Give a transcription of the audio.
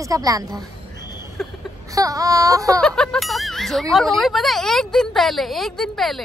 इसका प्लान था। जो भी और वो भी पता है एक दिन पहले, एक दिन पहले।